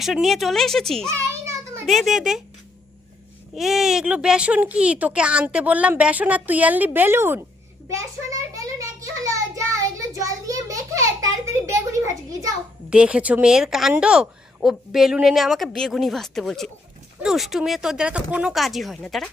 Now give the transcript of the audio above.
বেসন নিয়ে চলে এসেছিস? দে দে দে। এ এগুলো বেসন কি? তোকে আনতে বললাম বেসন, আর তুই আনলি বেলুন। বেসন আর বেলুন একই হলো। যাও, এগুলো জল দিয়ে মেখে তাড়াতাড়ি বেগুনি ভাজি গিয়ে যাও। দেখেছো মেয়ের কাণ্ড? ও বেলুন এনে আমাকে বেগুনি ভাজতে বলছে। দুষ্টু মেয়ে, তোর দ্বারা তো কোনো কাজই হয় না। দাঁড়া।